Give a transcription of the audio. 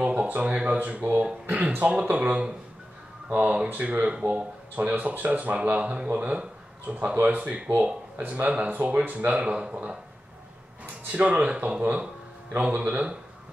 걱정해가지고 처음부터 그런 음식을 뭐 전혀 섭취하지 말라 하는 거는 좀 과도할 수 있고, 하지만 난소혹을 진단을 받았거나 치료를 했던 분, 이런 분들은